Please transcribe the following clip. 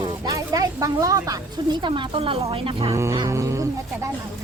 ได้บางรอบอ่ะชุดนี้จะมาต้นละ100นะคะมีรุ่นนี้จะได้มา